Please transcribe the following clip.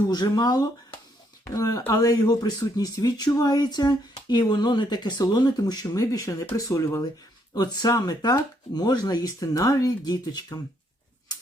Дуже мало, але його присутність відчувається, і воно не таке солоне, тому що ми більше не присолювали. От саме так можна їсти навіть діточкам.